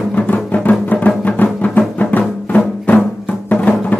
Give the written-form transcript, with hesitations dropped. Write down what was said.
(no speech)